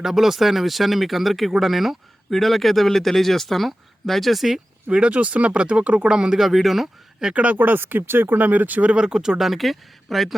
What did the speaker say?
డబ్బులు వస్తాయనే విషయాన్ని మీకు అందరికీ కూడా నేను వీడియోలకైతే వెళ్ళి తెలియజేస్తాను. దయచేసి వీడియో చూస్తున్న ప్రతి ఒక్కరూ కూడా ముందుగా వీడియోను ఎక్కడా కూడా స్కిప్ చేయకుండా మీరు చివరి వరకు చూడడానికి ప్రయత్నం.